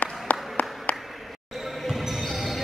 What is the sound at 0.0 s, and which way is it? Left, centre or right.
Applause, left.